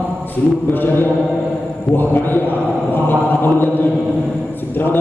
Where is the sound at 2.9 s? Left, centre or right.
Left.